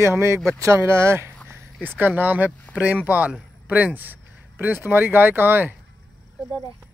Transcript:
ये हमें एक बच्चा मिला है, इसका नाम है प्रेमपाल, प्रिंस। प्रिंस तुम्हारी गाय कहाँ है? उधर है।